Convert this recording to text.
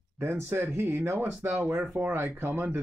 Then said he, Knowest thou wherefore I come unto